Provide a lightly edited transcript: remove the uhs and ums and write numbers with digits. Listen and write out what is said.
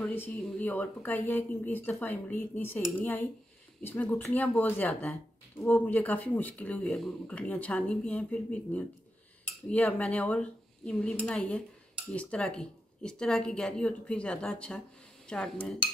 थोड़ी सी इमली और पकाई है क्योंकि इस दफ़ा इमली इतनी सही नहीं आई, इसमें गुठलियाँ बहुत ज़्यादा हैं, तो वो मुझे काफ़ी मुश्किल हुई है, गुठलियाँ छानी भी हैं फिर भी इतनी होती। तो ये अब मैंने और इमली बनाई है इस तरह की गहरी हो तो फिर ज़्यादा अच्छा चाट में।